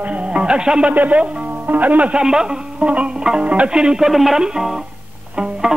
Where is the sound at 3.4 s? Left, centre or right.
Right.